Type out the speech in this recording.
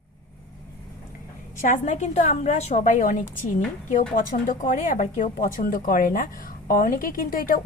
সাজনা কিন্তু আমরা সবাই অনেক চিনি, কেউ পছন্দ করে আবার কেউ পছন্দ করে না। অনেকে কিন্তু এটা